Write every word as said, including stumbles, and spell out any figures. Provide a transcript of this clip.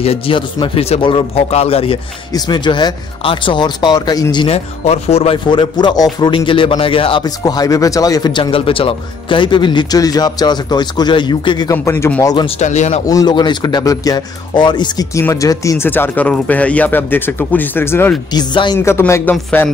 है। जी हाँ दोस्तों, मैं फिर से बोल रहा हूँ, भौकाल गाड़ी है। इसमें जो है आठ सौ हॉर्स पावर का इंजन है और four by four है, पूरा ऑफ रोडिंग के लिए बनाया गया है। आप इसको हाईवे पे चलाओ या फिर जंगल पे चलाओ, कहीं पे भी लिटरली जो आप चला सकते हो। इसको जो है यूके की कंपनी जो मॉर्गन स्टैनली है ना, उन लोगों ने इसको डेवलप किया है और इसकी कीमत जो है तीन से चार करोड़ रुपए है। यहाँ पे आप देख सकते हो कुछ इस तरीके से। डिजाइन का तो मैं एकदम फैन।